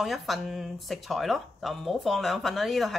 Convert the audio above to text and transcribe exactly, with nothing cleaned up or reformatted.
一份食材咯，就唔好放兩份啦。呢度係。